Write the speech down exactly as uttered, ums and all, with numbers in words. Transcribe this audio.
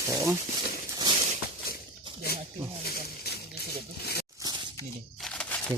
ผม เดี๋ยวหาคิวให้ก่อน นี่ดิ